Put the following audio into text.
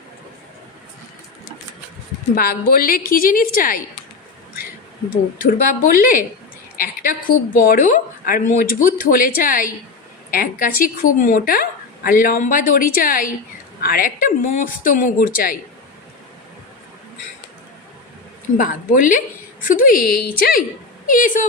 বাঘ বললে, কি জিনিস চাই? বুদ্ধুর বাপ বললে, একটা খুব বড় আর মজবুত থলে চাই, এক গাছি খুব মোটা আর লম্বা দড়ি চাই, আর একটা মস্ত মুগুর চাই। বাঘ বললে, শুধু এই চাই? এসব।